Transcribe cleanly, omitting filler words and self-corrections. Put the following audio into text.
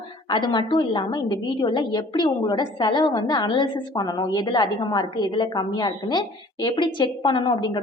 அது மட்டும் இல்லாமல் இந்த வீடியோவில் எப்படி உங்களோட செலவை வந்து அனலிசிஸ் பண்ணணும், எதில் அதிகமாக இருக்குது எதில் கம்மியாக இருக்குன்னு எப்படி செக் பண்ணணும் அப்படிங்கிற.